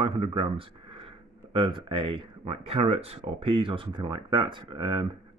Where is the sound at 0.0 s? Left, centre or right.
Centre.